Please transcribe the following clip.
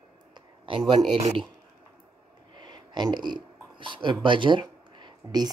and one LED and a buzzer, DC.